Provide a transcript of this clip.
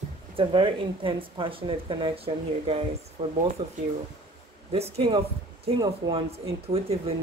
It's a very intense, passionate connection here, guys, for both of you. This King of Wands intuitively